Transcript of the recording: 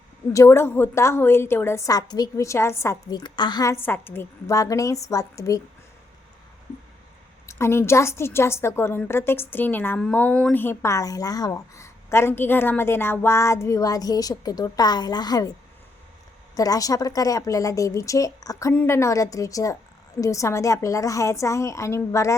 जेवढं होता होईल तेवढं सात्विक विचार, सात्विक आहार, सात्विक वागणे, सात्विक आणि जास्तीत जास्त करून प्रत्येक स्त्रीने ना मौन हे पाळायला हवं, कारण की घरामध्ये ना वादविवाद हे शक्यतो टाळायला हवेत. तर अशा प्रकारे आपल्याला देवीचे अखंड नवरात्रीच्या दिवसामध्ये आपल्याला राहायचं आहे आणि बऱ्याच.